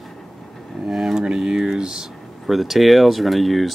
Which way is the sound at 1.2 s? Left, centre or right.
Centre.